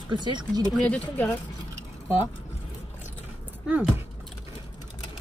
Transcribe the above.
Ce que c'est, je vous dis les Mais il y a des trucs derrière. Quoi?